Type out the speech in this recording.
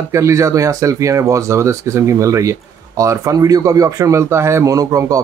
कर ली जाए तो यहाँ सेल्फी हमें बहुत ज़बरदस्त किस्म की मिल रही है और फन वीडियो का भी ऑप्शन मिलता है, मोनोक्रोम का।